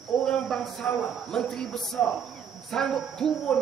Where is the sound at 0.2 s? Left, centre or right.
Centre.